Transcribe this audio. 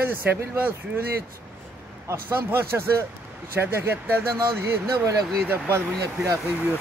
Sebil var, suyunu iç. Aslan parçası içerideki etlerden al ye. Ne böyle kıyıda barbunya plakı yiyorsun?